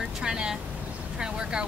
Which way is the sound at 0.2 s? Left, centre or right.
Centre.